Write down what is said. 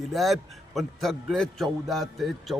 दिले आहेत, पण सगळे 14 ते